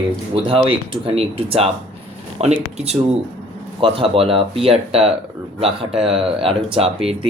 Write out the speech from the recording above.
বোধহয় একটুখানি একটু চাপ, অনেক কিছু কথা বলা, পিআরটা রাখাটা আরও চাপের।